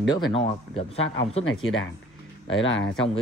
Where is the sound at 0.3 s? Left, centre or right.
Centre.